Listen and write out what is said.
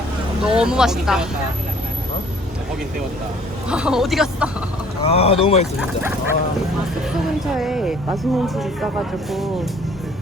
너무 맛있다. 거긴 때웠다. 어디 갔어? 아, 너무 맛있어 진짜. 숙소 근처에 맛있는 집 있어가지고.